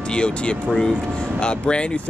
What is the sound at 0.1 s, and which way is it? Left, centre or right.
Speech, left.